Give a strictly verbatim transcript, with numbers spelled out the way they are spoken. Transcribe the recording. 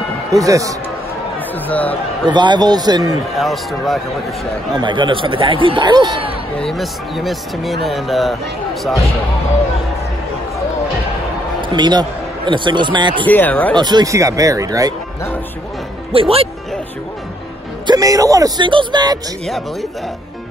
Who's this? This is uh, Revivals and Aleister Black and Ricochet. Oh my goodness, for the tag team titles? Yeah, you missed you missed Tamina and uh, Sasha. Tamina in a singles match? Yeah, right? Oh, she, she got buried, right? No, she won. Wait, what? Yeah, she won. Tamina won a singles match? Yeah, I believe that.